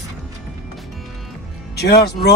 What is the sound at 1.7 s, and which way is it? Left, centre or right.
Speech, left.